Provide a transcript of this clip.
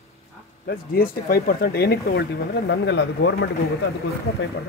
Plus GST 5% ಏನಕ್ಕೆ ತೊಗೊಳ್ತೀವಿ ಅಂದರೆ ನನಗಲ್ಲ, ಅದು ಗೌರ್ಮೆಂಟ್ಗೆ ಹೋಗುತ್ತೆ, ಅದಕ್ಕೋಸ್ಕರ 5%.